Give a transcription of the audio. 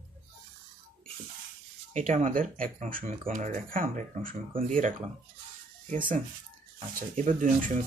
এটা আমাদের 1 নং সমীকরণের রেখা, আমরা 1 নং সমীকরণ দিয়ে রাখলাম, ঠিক আছে। আচ্ছা, এবার 2 নং সমীকরণ।